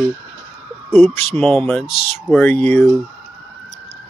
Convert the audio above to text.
Oops moments where you